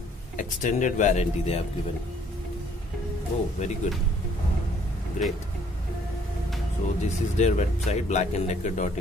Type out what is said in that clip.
Extended warranty they have given. Oh, very good, great. So this is their website, blackanddecker.in.